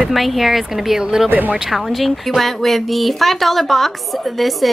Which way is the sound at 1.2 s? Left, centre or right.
Right.